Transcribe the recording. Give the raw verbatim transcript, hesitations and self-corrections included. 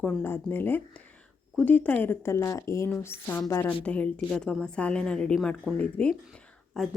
ಕೊಂಡಾದಮೇಲೆ ಕುದೀತಾ ಇರುತ್ತಲ್ಲ, ಏನು ಸಾಂಬಾರು ಅಂತ ಹೇಳ್ತೀವಿ ಅಥವಾ ಮಸಾಲೆನ ರೆಡಿ ಮಾಡ್ಕೊಂಡಿದ್ವಿ ಅದು.